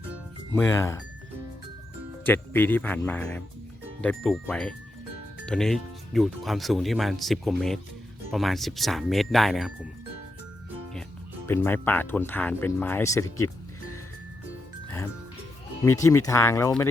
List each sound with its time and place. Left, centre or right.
0.5 s speech: centre
2.2 s speech: centre
11.4 s speech: centre
14.8 s music: centre
15.8 s speech: centre